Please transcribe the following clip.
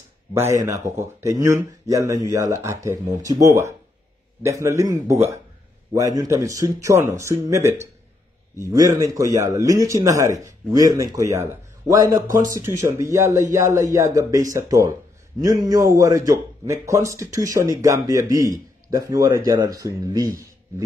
Bàyyee naa ko ko, te ñun yal nañu Yàlla àtteeg moom ci booba. Def na lim bugga, waaye ñun tamit suñ coono, suñ mébét, wéer nañ ko Yàlla. Li ñu ci naxari, wéer nañ ko Yàlla. Waaye nag constitution bi, Yàlla, Yàlla yàgga béy sa tool. Ñun ñoo war a jóg ne constitution yi Gambia bii daf ñu war a jaral suñ lii.